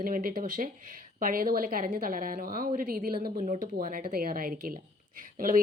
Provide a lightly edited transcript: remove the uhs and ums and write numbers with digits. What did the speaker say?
അതിന് വേണ്ടിയിട്ട് പക്ഷേ പഴയതുപോലെ കരഞ്ഞു തളരാനോ ആ ഒരു രീതിയിലൊന്നും മുന്നോട്ട് പോകാനായിട്ട് തയ്യാറായിരിക്കില്ല. നിങ്ങൾ.